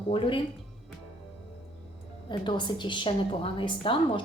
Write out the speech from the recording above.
Кольорі. Досить іще непоганий стан. Можна